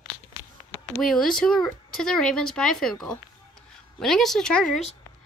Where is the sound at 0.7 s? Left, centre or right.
Centre.